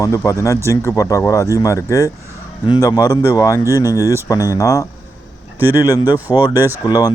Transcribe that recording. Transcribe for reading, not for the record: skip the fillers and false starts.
வந்து பார்த்திங்கன்னா ஜிங்க் பற்றாக்குறை அதிகமாக இருக்குது. இந்த மருந்து வாங்கி நீங்கள் யூஸ் பண்ணிங்கன்னா 3லேருந்து 4 டேஸ்க்குள்ளே வந்து.